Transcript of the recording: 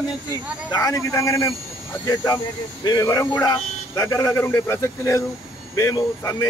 దాని విధంగానే మేము అది చేస్తాం. మేము ఎవరం కూడా దగ్గర దగ్గర ఉండే ప్రసక్తి లేదు. మేము సమ్మె.